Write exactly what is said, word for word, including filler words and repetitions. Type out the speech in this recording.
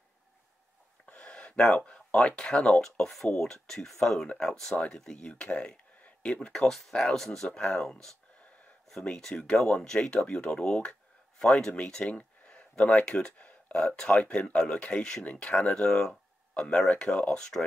Now, I cannot afford to phone outside of the U K. It would cost thousands of pounds for me to go on J W dot org, find a meeting, then I could uh, type in a location in Canada, America, Australia.